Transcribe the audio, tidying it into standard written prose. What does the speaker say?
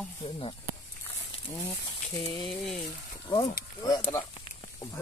Enak. Oke. Oh,